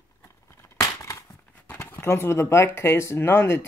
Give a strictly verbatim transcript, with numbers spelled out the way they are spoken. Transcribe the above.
Comes with a back case, none of the